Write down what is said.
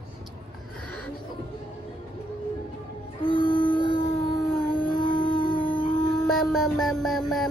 Mama, mama, mama.